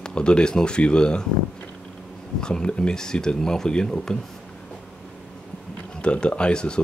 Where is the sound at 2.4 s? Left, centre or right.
Centre.